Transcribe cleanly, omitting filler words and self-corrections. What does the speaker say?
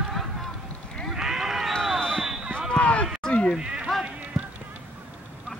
Iem.